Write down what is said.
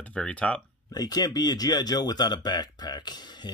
At the very top. Now, you can't be a G.I. Joe without a backpack.